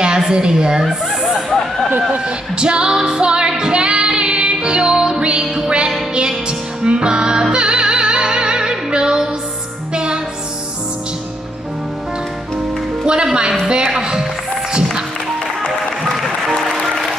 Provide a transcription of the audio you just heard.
As it is. Don't forget it, you'll regret it. Mother knows best. One of my very... Oh, stop.